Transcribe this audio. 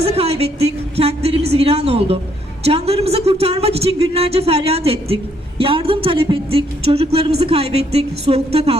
Kaybettik, kentlerimiz viran oldu. Canlarımızı kurtarmak için günlerce feryat ettik. Yardım talep ettik, çocuklarımızı kaybettik, soğukta kaldık.